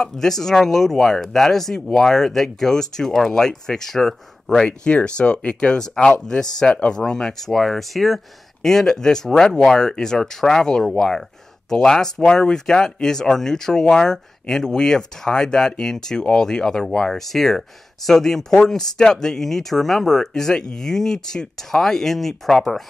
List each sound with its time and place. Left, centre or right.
0.0 s speech: centre
6.2 s speech: centre